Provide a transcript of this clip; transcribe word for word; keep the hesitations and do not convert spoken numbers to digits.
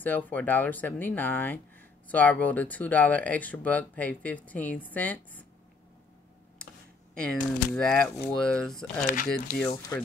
Sale for a dollar seventy-nine. So I rolled a two dollar extra buck, paid fifteen cents. And that was a good deal for